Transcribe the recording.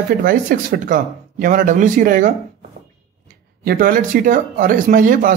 Feet by 6 feet का। ये हमारा WC रहेगा। ये टॉयलेट सीट है और इसमें ये।